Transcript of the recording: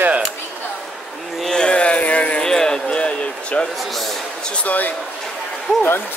Nee, jy joke met my. Dit is soos daai don't.